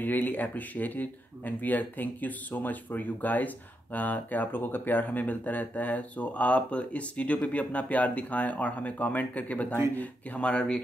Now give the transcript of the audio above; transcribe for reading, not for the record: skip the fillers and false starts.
Really appreciate it and we are thank you so much for you guys कि आप लोगों का प्यार हमें मिलता रहता है। सो आप इस वीडियो पे भी अपना प्यार दिखाएं और हमें कमेंट करके बताएं कि हमारा।